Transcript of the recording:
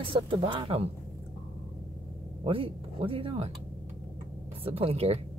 Messed up the bottom. What are you doing? It's the blinker.